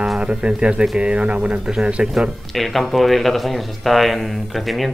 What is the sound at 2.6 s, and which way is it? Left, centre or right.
Speech, centre.